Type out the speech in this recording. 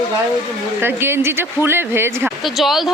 তা গেঞ্জিটা খুলে ভেজ। তো জল।